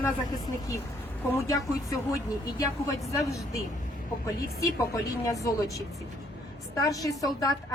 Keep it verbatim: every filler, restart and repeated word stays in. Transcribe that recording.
Захисників, кому дякують сьогодні і дякувати завжди поколі, всі покоління золочівців. Старший солдат.